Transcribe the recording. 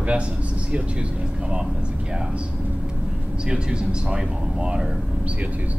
Effervescence, the CO2 is going to come off as a gas. CO2 is insoluble in water. CO2 is